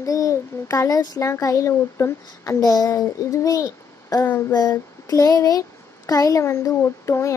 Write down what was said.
கலர்ஸ்லாம் கையில் ஒட்டும். அந்த இதுவே க்ளேவே கையில் வந்து ஒட்டும்.